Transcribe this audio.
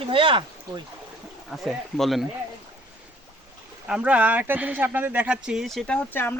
ভাইয়া কই আছে, বলেন। আমরা একটা জিনিস আপনাদের দেখাচ্ছি, সেটা হচ্ছে আমরা।